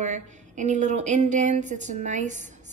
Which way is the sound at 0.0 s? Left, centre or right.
Right.